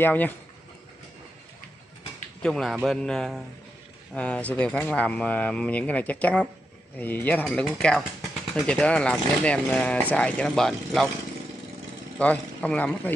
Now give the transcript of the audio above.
Giao nha. Nói chung là bên Xuân Tiền Thắng làm những cái này chắc chắn lắm, thì giá thành nó cũng cao, nên cho đó là làm cho anh em xài cho nó bền lâu. Rồi không làm mất.